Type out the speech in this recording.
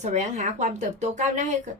แสวงหาความเติบโตก้าวหน้าให้